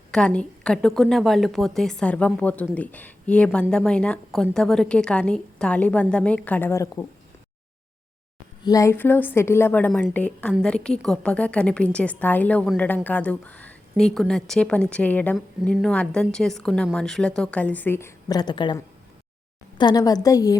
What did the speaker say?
కానీ కట్టుకున్న వాళ్ళు పోతే సర్వం పోతుంది. ఏ బంధమైనా కొంతవరకే కానీ తాళిబంధమే కడవరకు. లైఫ్లో సెటిల్ అవ్వడం అంటే అందరికీ గొప్పగా కనిపించే స్థాయిలో ఉండడం కాదు. నీకు నచ్చే పని చేయడం, నిన్ను అర్థం చేసుకున్న మనుషులతో కలిసి బ్రతకడం. తన వద్ద ఏం.